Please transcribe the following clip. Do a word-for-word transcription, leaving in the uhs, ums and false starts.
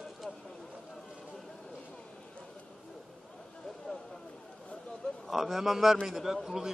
Abi hemen vermeyin de ben kurulayım.